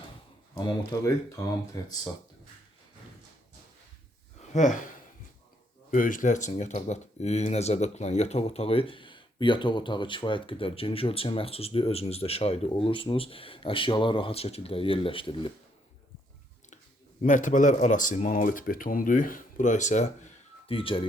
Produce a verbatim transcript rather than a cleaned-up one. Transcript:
Hamam otağı tam təchizatdır. Və böyüklər üçün yataqda e, nəzərdə tutulan yataq otağı. Bu yataq otağı kifayət qədər geniş ölçüyə məxsusdur. Özünüz də şahidi olursunuz. Əşyalar rahat şəkildə yerləşdirilib. Mərtəbələr arası monolit betondur. Bura isə digər.